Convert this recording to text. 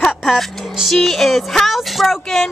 Pup Pup. She is housebroken.